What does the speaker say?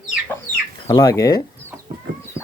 అలాగే.